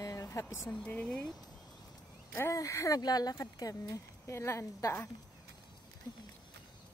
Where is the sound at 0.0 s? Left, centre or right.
Left.